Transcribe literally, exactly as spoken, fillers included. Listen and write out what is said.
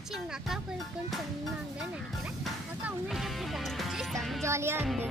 எங்கள் அக்காவுக்கு இருக்குன்னு சொன்னாங்கன்னு நினைக்கிறேன். அக்கா, உங்களுக்கு எப்படி இருந்துச்சு? செம்ம ஜாலியாக இருந்தது.